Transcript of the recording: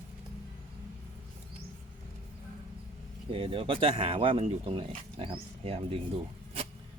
โอเคเดี๋ยวก็จะหาว่ามันอยู่ตรงไหนนะครับ พยายามดึงดู